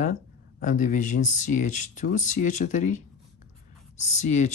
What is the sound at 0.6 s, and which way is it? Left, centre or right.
Speech, left.